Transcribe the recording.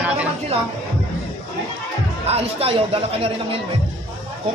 Naman sila. Aalis tayo, dala ka na rin ng helmet.